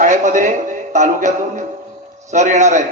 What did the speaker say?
शाळेमध्ये तालुक्यातून सर येणार आहेत.